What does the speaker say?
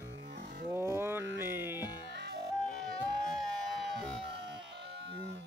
Boni.